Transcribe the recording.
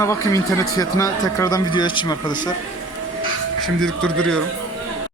Bakayım internet fiyatına, tekrardan video açayım arkadaşlar. Şimdilik durduruyorum.